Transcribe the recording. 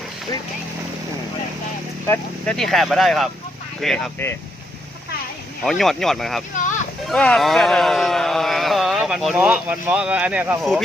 แต่ที่แคบมาได้ครับ นี่ครับ นี่ อ๋อ ยอดมันครับ ว่า อ๋อ มันเหมาะ มันเหมาะกับอันเนี้ยครับผม